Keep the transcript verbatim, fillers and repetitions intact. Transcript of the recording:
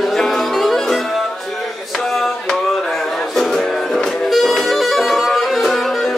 Your love to someone else. You better get.